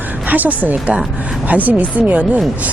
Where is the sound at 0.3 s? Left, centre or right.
Right.